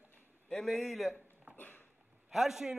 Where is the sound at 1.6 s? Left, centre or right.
Left.